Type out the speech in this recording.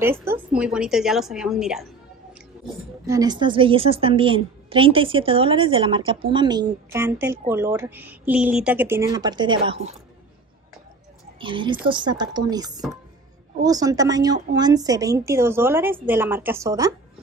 Estos muy bonitos, ya los habíamos mirado. Vean estas bellezas también. $37 de la marca Puma. Me encanta el color lilita que tiene en la parte de abajo. Y a ver estos zapatones. Son tamaño 11, $22 de la marca Soda.